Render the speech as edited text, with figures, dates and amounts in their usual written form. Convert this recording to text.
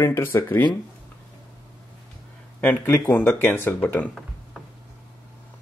Printer screen and click on the cancel button.